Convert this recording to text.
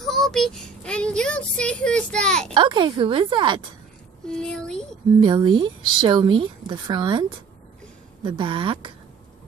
Hobie, and you'll see who's that. Okay, who is that? Millie. Millie, show me the front, the back.